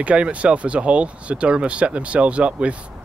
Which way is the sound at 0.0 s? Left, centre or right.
Right.